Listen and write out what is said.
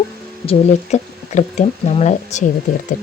ജോലിയൊക്കെ കൃത്യം നമ്മൾ ചെയ്ത് തീർത്തിട്ട്.